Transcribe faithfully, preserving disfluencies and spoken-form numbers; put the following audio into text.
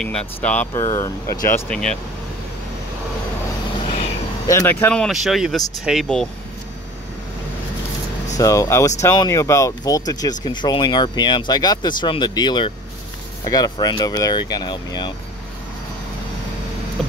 That stopper or adjusting it. And I kinda wanna show you this table. So I was telling you about voltages controlling R P Ms. I got this from the dealer. I got a friend over there, he kinda helped me out.